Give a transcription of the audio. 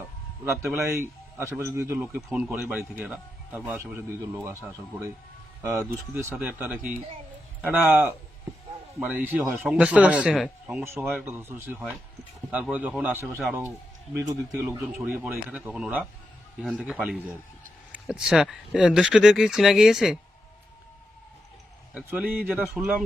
রাত্রেবেলায় আশেপাশে দুজন লোককে ফোন করে বাড়ি থেকে এরা। তারপর আশেপাশে দুইজন লোক আসার পরে দুষ্কৃতীর সাথে একটা নাকি একটা মানে ইসে হয়, সংঘর্ষ হয় আর কি। ধস্তাধস্তি হয়। সংঘর্ষ হয়, একটা ধস্তাধস্তি হয়। তারপরে যখন আশেপাশে আরো বিভিন্ন দিক থেকে লোকজন ছড়িয়ে পড়ে এখানে, তখন ওরা এখান থেকে পালিয়ে যায় আর কি। আচ্ছা, দুষ্কৃতীদের কি চেনা গিয়েছে? অ্যাকচুয়ালি যেটা শুনলাম।